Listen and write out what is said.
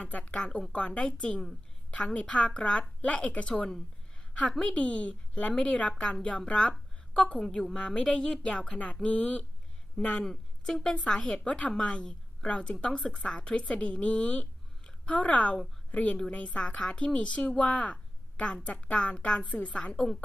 จัดการองค์กรได้จริง ทั้งในภาครัฐและเอกชน หากไม่ดีและไม่ได้รับการยอมรับ ก็คงอยู่มาไม่ได้ยืดยาวขนาดนี้ นั่นจึงเป็นสาเหตุว่าทำไมเราจึงต้องศึกษาทฤษฎีนี้ เพราะเราเรียนอยู่ในสาขาที่มีชื่อว่า การจัดการการสื่อสารองค์